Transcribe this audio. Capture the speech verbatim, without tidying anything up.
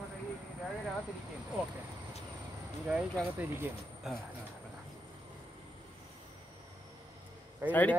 ഈ രേഖക്കകത്തിരിക്കുകയാണ്. ഓക്കെ. ഈ രേഖയ്ക്കകത്തിരിക്കുകയാണ്. ആ ആ. സൈഡിൽ.